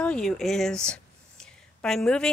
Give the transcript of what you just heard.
You is by moving